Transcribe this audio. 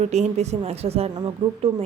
TNPSC maths sir. நம்ம group 2.